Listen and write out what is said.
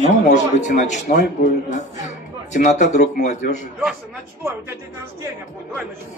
Ну, может быть, и ночной будет, да. Темнота — друг молодежи. Леша, ночной, у тебя день рождения будет, давай ночной.